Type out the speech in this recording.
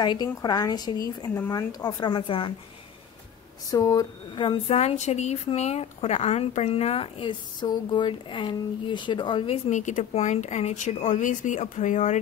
Reciting Quran Sharif in the month of Ramazan. So Ramzan Sharif mein Quran padhna is so good, and you should always make it a point and it should always be a priority.